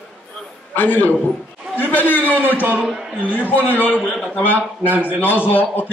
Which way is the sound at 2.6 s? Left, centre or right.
Right.